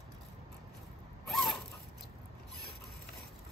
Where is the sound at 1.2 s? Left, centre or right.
Centre.